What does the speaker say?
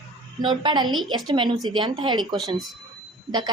ನೋಟ್ಪ್ಯಾಡಲ್ಲಿ ಎಷ್ಟು ಮೆನೂಸ್ ಇದೆ ಅಂತ ಹೇಳಿ ಕ್ವಶನ್ಸ್. The.